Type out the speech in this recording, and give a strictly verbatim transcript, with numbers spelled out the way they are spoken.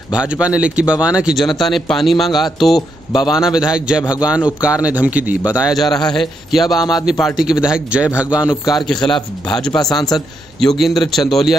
भाजपा ने लिखी, बवाना की जनता ने पानी मांगा तो बवाना विधायक जय भगवान उपकार ने धमकी दी। बताया जा रहा है कि अब आम आदमी पार्टी के विधायक जय भगवान उपकार के खिलाफ भाजपा सांसद योगेंद्र चंदौलिया।